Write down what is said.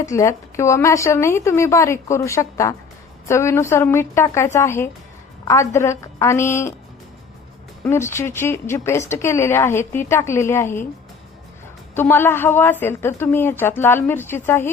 घेतल्यात किंवा मॅशरनेही तुम्ही बारीक करू शकता. चवीनुसार मीठ टाकायचं आहे. अद्रक आणि मिरचीची जी पेस्ट केलेली आहे ती टाकलेली आहे. तुम्हाला हवं असेल तर तुम्ही ह्याच्यात लाल मिरचीचाही.